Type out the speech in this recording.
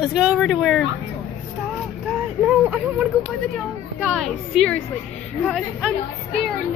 Let's go over to where... Stop, guys. No, I don't want to go by the dog. Guys, seriously. Guys, I'm scared.